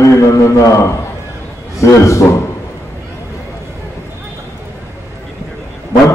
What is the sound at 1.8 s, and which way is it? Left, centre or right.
Speech, left.